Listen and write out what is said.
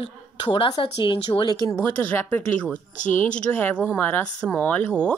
थोड़ा सा चेंज हो लेकिन बहुत रैपिडली हो, चेंज जो है वो हमारा स्मॉल हो।